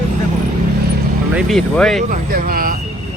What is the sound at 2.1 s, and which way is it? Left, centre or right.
Speech, right.